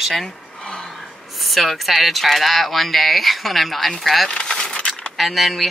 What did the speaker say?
So excited to try that one day when I'm not in prep. And then we